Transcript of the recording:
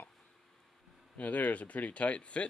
Now there's a pretty tight fit.